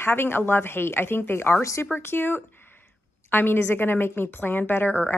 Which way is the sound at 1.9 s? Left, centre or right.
Left.